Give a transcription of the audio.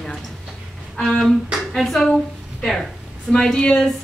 That. And so there, some ideas.